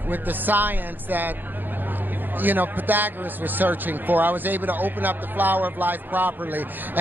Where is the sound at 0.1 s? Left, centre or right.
Right.